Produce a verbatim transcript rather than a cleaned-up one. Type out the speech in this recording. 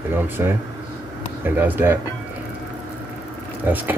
You know what I'm saying? And that's that. That's